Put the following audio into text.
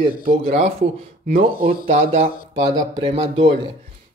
Po grafu, no od tada pada prema dolje.